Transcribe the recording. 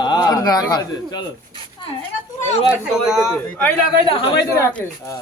ঠিক আছে, চলো। এবার সবাইকে দে। এই দেখ, এই দেখ, হামাই দে রাখে।